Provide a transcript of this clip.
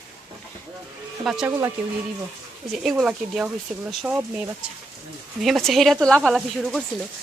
বাচ্চাগুলাকেও দিয়ে দিব। এই যে এগুলাকে দেওয়া হয়েছে, এগুলো সব মেয়ে বাচ্চা, মেয়ে বাচ্চা। এরা তো লাফালাফি শুরু করছিল।